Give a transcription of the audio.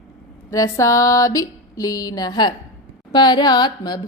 रसाभिलीनः। परात्म।